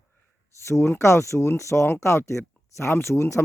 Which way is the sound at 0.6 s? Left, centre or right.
Left.